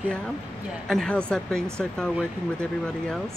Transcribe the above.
Yeah? Yeah. And how's that been so far working with everybody else?